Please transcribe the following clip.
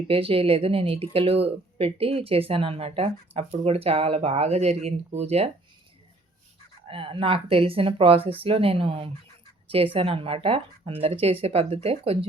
Prepare చేయలేదు. నేను ఇటుకలు పెట్టి చేశాను అనమాట. అప్పుడు కూడా చాలా బాగా జరిగింది పూజ. నాకు తెలిసిన ప్రాసెస్లో నేను చేశాను అనమాట. అందరూ చేసే పద్ధతే కొంచెం.